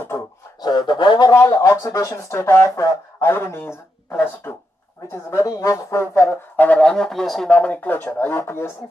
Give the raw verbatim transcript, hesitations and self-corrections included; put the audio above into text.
Two. So the overall oxidation state of uh, iron is plus two, which is very useful for our I U P A C nomenclature. I U P A C.